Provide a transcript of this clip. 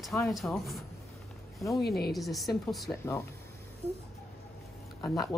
Tie it off, and all you need is a simple slip knot, and that will